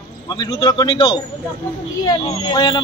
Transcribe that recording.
Mami Rudra koni go.